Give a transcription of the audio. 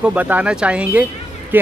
को बताना चाहेंगे कि।